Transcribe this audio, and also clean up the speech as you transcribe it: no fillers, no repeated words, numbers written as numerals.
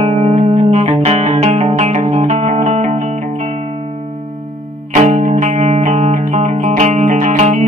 (no speech)